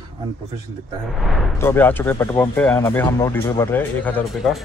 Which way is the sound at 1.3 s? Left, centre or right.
Centre.